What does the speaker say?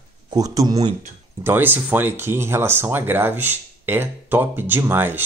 Curto muito. Então esse fone aqui, em relação a graves, é top demais.